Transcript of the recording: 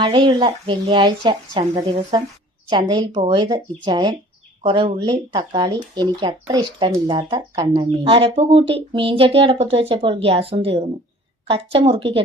മഴയുള്ള വെള്ളിയാഴ്ച ചന്ത ദിവസം. ചന്തയിൽ പോയത് ഇച്ചായൻ. കുറെ ഉള്ളി, തക്കാളി, എനിക്ക് അത്ര ഇഷ്ടമില്ലാത്ത കണ്ണമീൻ. അരപ്പ് കൂട്ടി മീൻചട്ടി അടപ്പത്ത് വെച്ചപ്പോൾ ഗ്യാസും തീർന്നു. കച്ച മുറുക്കി.